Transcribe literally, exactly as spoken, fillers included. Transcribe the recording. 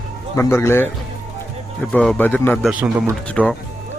நண்பர்களே, இப்போ பத்ரிநாத் தரிசனத்தை முடிச்சிட்டோம்.